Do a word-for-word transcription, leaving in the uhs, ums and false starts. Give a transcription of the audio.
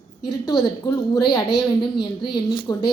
இருட்டுவதற்குள் ஊரை அடைய வேண்டும் என்று எண்ணிக் கொண்டே.